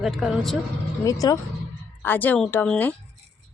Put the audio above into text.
સ્વાગત કરું છું. મિત્રો, આજે હું તમને